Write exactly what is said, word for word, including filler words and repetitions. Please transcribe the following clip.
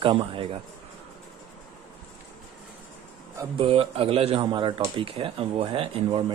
कम आएगा। अब अगला जो हमारा टॉपिक है वो है एनवायरनमेंट।